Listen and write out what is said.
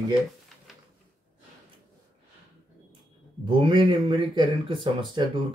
भूमि निम्नीकरण की समस्या दूर।